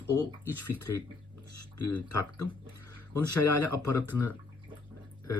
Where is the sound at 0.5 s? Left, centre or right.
Left.